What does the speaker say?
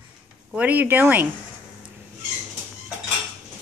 What are you doing?